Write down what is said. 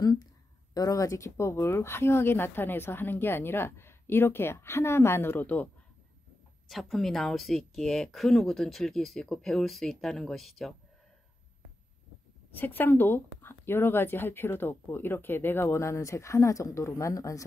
여러 가지 기법을 화려하게 나타내서 하는 게 아니라 이렇게 하나만으로도 작품이 나올 수 있기에 그 누구든 즐길 수 있고 배울 수 있다는 것이죠. 색상도 여러 가지 할 필요도 없고 이렇게 내가 원하는 색 하나 정도로만 완성.